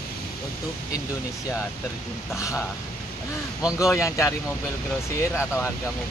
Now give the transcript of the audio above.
Untuk Indonesia tercinta. Monggo yang cari mobil grosir atau harga mobil.